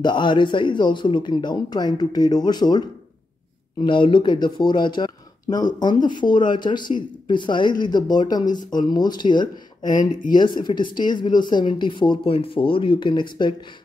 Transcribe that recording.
The RSI is also looking down, trying to trade oversold. Now look at the 4-hour chart. Now on the 4-hour chart, see precisely the bottom is almost here, and yes, if it stays below 74.4, you can expect